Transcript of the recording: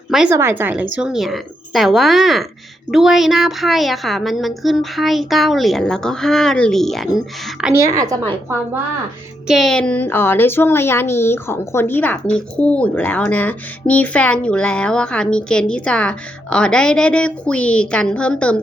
ไม่สบายใจเลยช่วงเนี้ย แต่ว่า ด้วยหน้าไพ่อะค่ะ มันขึ้นไพ่9เหรียญแล้วก็5เหรียญ อันนี้อาจจะหมายความว่าเกณฑ์ในช่วงระยะนี้ของคนที่แบบมีคู่อยู่แล้วนะ มีแฟนอยู่แล้วอะค่ะ มีเกณฑ์ที่จะ ได้คุยกันเพิ่มเติม